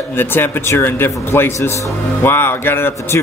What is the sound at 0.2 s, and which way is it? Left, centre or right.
Speech, left.